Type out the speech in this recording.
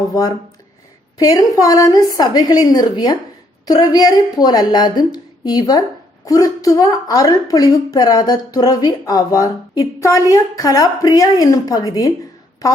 ஆவார். பெரும்பாலான சபைகளை நிறுவிய துறவியரை போலல்லாது இவர் குருத்துவ அருள் பொழிவு பெறாத துறவி ஆவார். இத்தாலியா கலாப்ரியா என்னும் பகுதியில்